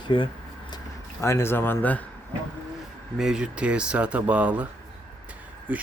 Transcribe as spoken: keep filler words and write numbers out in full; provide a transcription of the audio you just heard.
Aynı zamanda mevcut tesisata bağlı.